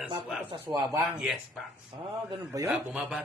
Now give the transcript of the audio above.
Mapunta sa Swabang. Yes, Paps. Ah, ganun ba yun? Bumaba.